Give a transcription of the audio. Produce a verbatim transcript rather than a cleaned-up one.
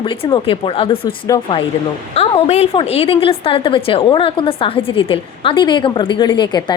വിളിച്ചു നോക്കിയപ്പോൾ അത് സ്വിച്ച് ഓഫ് ആയിരുന്നു. ആ മൊബൈൽ ഫോൺ ഏതെങ്കിലും സ്ഥലത്ത് വെച്ച് ഓണാക്കുന്ന സാഹചര്യത്തിൽ അതിവേഗം പ്രതികളിലേക്ക് എത്താൻ.